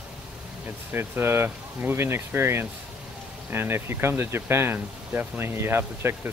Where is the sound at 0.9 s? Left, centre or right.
Right.